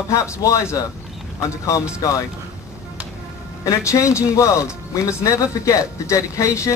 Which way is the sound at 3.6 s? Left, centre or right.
Left.